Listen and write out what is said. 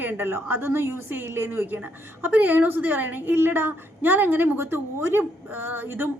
ഉണ്ടല്ലോ, അതൊന്നും യൂസ് ചെയ്യില്ലേന്ന് ചോദിക്കുകയാണ്. അപ്പൊ രേണുസുധി പറയണേ, ഇല്ലടാ, ഞാൻ അങ്ങനെ മുഖത്ത് ഒരു ഇതും